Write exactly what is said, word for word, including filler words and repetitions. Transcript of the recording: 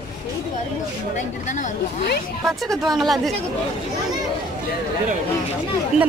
பச்சை குத்துவாங்கல்ல அது. இந்த.